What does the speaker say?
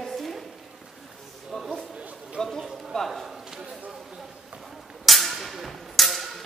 Gotów? Gotów? Walcz.